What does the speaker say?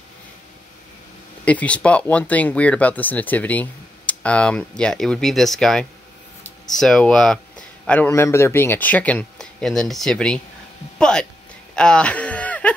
If you spot one thing weird about this nativity, yeah, it would be this guy. So, I don't remember there being a chicken in the nativity, but,